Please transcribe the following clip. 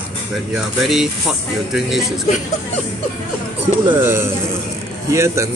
When you are very hot, you drink this is good. Cooler. Here 等。